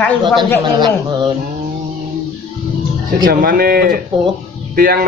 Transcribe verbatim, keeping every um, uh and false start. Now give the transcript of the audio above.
Mboten semerap pun. Zamane Sepuh. Tiyang.